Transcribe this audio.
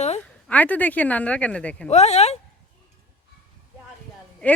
আয় তো দেখি নানারা কেন দেখেন। ওই ওই।